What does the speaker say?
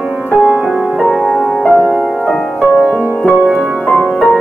(no speech)